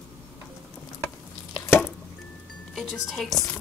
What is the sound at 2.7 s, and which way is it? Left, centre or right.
Music, centre.